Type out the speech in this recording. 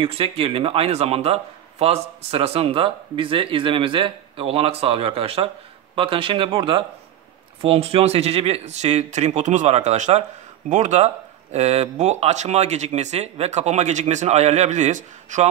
Yüksek gerilimi aynı zamanda faz sırasını da bize izlememize olanak sağlıyor arkadaşlar. Bakın şimdi burada fonksiyon seçici bir şey, trimpotumuz var arkadaşlar. Burada bu açma gecikmesi ve kapama gecikmesini ayarlayabiliriz. Şu an